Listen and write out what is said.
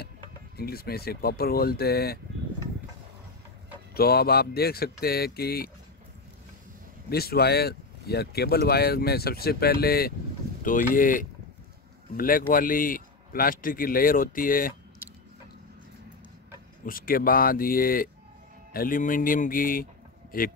English में इसे copper बोलते हैं। तो अब आप देख सकते हैं कि डिश वायर या केबल वायर में सबसे पहले तो ये ब्लैक वाली प्लास्टिक की लेयर होती है, उसके बाद ये एल्यूमिनियम की एक।